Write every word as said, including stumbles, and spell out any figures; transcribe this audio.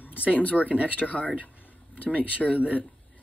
Satan's working extra hard to make sure that